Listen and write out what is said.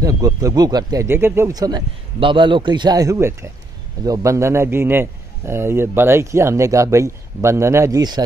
गुफ्तगू करते हैं। देखे थे उस समय बाबा लोग कैसे आए हुए थे। जो वंदना जी ने ये बड़ाई किया, हमने कहा भाई वंदना जी।